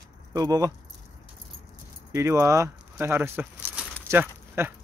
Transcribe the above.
이거 먹어. 이리 와. 알았어. 자.